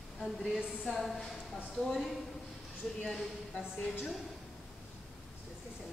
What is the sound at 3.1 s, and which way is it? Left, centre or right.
Speech, centre.